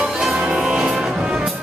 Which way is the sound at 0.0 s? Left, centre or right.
Centre.